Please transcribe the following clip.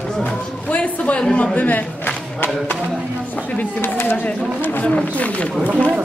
وين الصبايا المنظمات؟ شوفي بنتي صغيرة هيك.